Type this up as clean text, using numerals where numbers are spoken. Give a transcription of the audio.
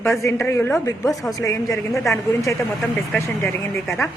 Buzz ఇంటర్వ్యూలో big boss హౌస్లో ఏం జరిగిందో దాని గురించి అయితే మొత్తం డిస్కషన్ జరిగింది కదా.